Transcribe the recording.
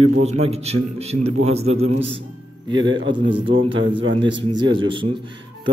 Bozmak için şimdi bu hazırladığımız yere adınızı, doğum tarihinizi ve anne isminizi yazıyorsunuz.